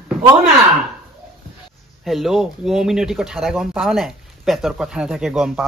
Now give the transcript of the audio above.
অ মা। হেল্ল' অ মিনতি, কথা এটা গম পাও নাই? পেটত কথা নাথাকে গম পাও।